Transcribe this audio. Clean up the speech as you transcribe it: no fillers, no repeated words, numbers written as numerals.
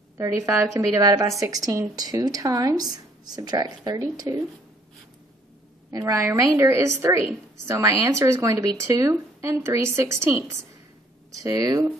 35 can be divided by 16 two times. Subtract 32. And my remainder is 3. So my answer is going to be 2 and 3/16. 2